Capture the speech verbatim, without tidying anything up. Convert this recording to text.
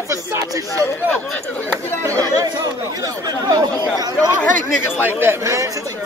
Versace shirt. Yo, I hate niggas like that, man.